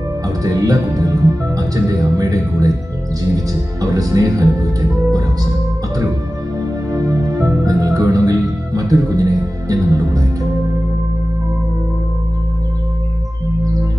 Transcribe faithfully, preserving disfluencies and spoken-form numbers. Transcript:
അവിടുത്തെ എല്ലാ കുട്ടികൾക്കും അച്ഛന്റെയും അമ്മയുടെയും കൂടെ ജീവിച്ച് അവരുടെ സ്നേഹം അനുഭവിക്കാൻ ഒരവസരം, അത്രയേ ഉള്ളൂ. നിങ്ങൾക്ക് വേണമെങ്കിൽ മറ്റൊരു കുഞ്ഞിനെ ഞാൻ നിങ്ങളുടെ കൂടെ അയക്കാം.